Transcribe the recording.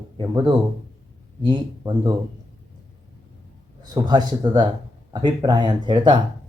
ಎಂಬುದು ಈ ಒಂದು ಸುಭಾಷಿತದ ಅಭಿಪ್ರಾಯ ಅಂತ ಹೇಳ್ತಾ.